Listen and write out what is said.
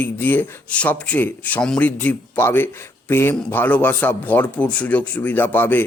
দিয়ে সবচেয়ে সমৃদ্ধি পাবে, প্রেম ভালোবাসা ভরপুর সুযোগ সুবিধা পাবে।